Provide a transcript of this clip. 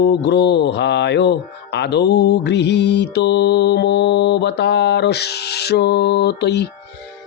গ্রহায় আদৌ গৃহীতমবতারস্য তৈ।